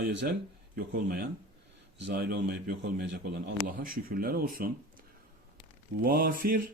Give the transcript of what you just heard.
Yezel yok olmayan, zail olmayıp yok olmayacak olan Allah'a şükürler olsun. Vafir.